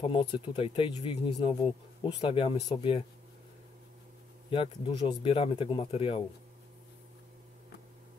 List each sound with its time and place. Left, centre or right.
0.0 s speech: left
4.5 s speech: left